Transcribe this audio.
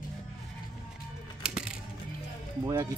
Voy a quitar.